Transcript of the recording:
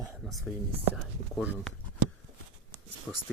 На свої місця. І кожен з простих.